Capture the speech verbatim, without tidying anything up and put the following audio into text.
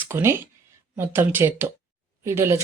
మొత్తం చేత్తో వీడియోలో.